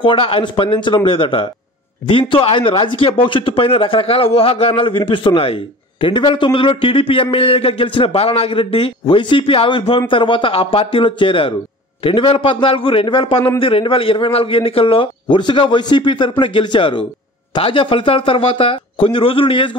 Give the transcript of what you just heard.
కూడా ఆయన స్పందించడం లేదట. దీంతో ఆయన రాజకీయ భవిష్యత్తుపైన రకరకాల ఊహాగానాలు వినిపిస్తున్నాయి. 2009లో టీడీపీ ఎమ్మెల్యేగా గెలిచిన బాలనాగిరెడ్డి వైసీపీ ఆవిర్భావం తర్వాత ఆ పార్టీలో చేరారు. 2014, 2019, 2024 ఎన్నికల్లో వరుసగా వైసీపీ తరపున గెలిచారు. తాజా ఫలితాల తర్వాత కొన్ని రోజులు నియోజక